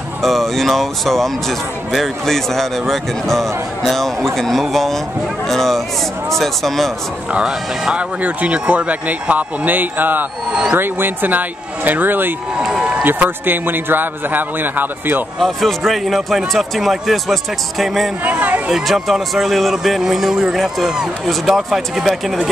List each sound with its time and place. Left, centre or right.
0.2 s speech: centre
7.4 s speech: centre
8.2 s a man's voice: right
10.5 s speech: centre
10.8 s a man's voice: right
12.5 s speech: centre
13.0 s a man's voice: right
15.3 s speech: centre
18.2 s a sound: right
18.7 s speech: centre